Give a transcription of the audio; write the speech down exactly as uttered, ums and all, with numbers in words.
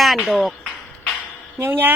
ก้านดอก ย